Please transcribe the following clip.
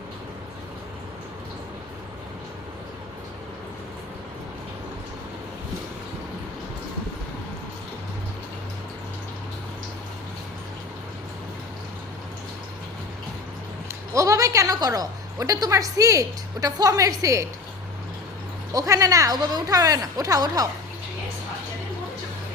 ওভাবে কেন করো? ওটা তোমার সিট, ওটা ফর্মের সিট, ওখানে না, ওভাবে উঠাও না, উঠাও উঠাও।